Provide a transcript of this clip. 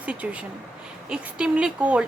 Situation. Extremely cold.